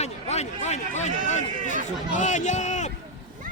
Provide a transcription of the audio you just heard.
Ваня, Ваня, Ваня, Ваня, Ваня!